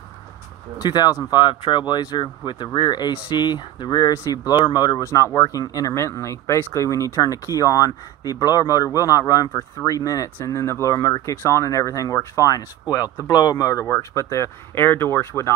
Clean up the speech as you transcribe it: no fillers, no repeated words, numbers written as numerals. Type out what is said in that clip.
2005 Trailblazer with the rear AC. The rear AC blower motor was not working intermittently. Basically, when you turn the key on, the blower motor will not run for 3 minutes, and then the blower motor kicks on and everything works fine. Well, the blower motor works, but the air doors would not.